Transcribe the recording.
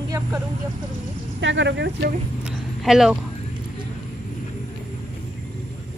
अब करूंगी, अब करूंगी। क्या करोगे उछलोगे? हेलो।